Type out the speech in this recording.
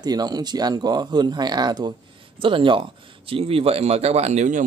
Thì nó cũng chỉ ăn có hơn 2A thôi, rất là nhỏ. Chính vì vậy mà các bạn nếu như